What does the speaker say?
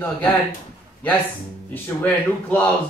Again, yes, you should wear new clothes.